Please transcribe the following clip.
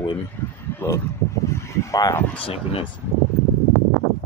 With me. Look. Wow, synchronicity.